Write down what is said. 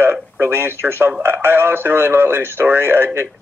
Got released or something. I honestly don't really know that lady's story.